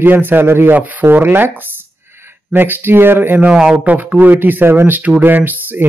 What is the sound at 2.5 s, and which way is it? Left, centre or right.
Speech, right.